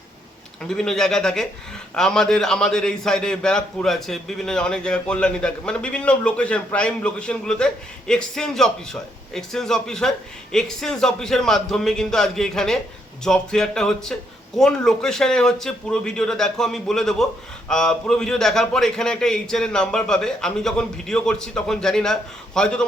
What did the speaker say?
বিভিন্ন জায়গায় থাকে। আমাদের আমাদের এই সাইডে ব্যারাকপুর আছে, বিভিন্ন অনেক জায়গায় কল্যাণী থাকে, মানে বিভিন্ন লোকেশন, প্রাইম লোকেশনগুলোতে এক্সচেঞ্জ অফিস হয়, এক্সচেঞ্জ অফিস হয়। এক্সচেঞ্জ অফিসের মাধ্যমে কিন্তু আজকে এখানে জব ফেয়ারটা হচ্ছে। কোন লোকেশনে হচ্ছে পুরো ভিডিওটা দেখো, আমি বলে দেবো। পুরো ভিডিও দেখার পর এখানে একটা এইচআরের নাম্বার পাবে। আমি যখন ভিডিও করছি তখন জানি না, হয়তো।